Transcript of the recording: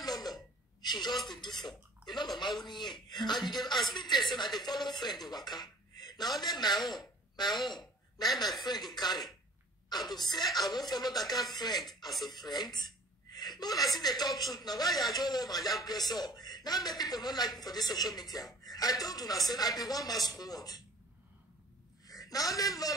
Lolo, she just dey do for. Lolo ma oni yen. And you dey, as me dey say, na dey follow friend dey waka. Na only my own, na my friend dey carry. I go say I won't follow that kind friend as a friend. No, na see dey talk truth. Now why you just woman ya dress up? Now make people not like me for this social media. I told you, I said I be one man squad. Now only Lolo.